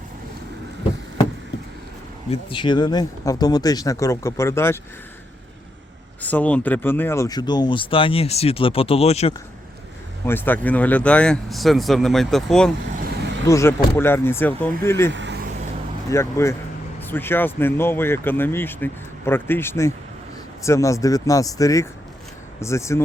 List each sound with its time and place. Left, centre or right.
2.3 s speech: left
6.2 s speech: centre; by 9.3 s left
10.2 s speech: centre
15.1 s vehicle: right
16.0 s speech: centre